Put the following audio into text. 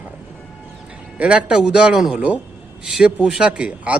হয়। এর একটা উদাহরণ হলো, সে পোশাকে।